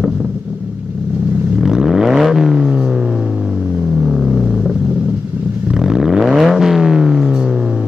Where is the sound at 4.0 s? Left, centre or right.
Centre.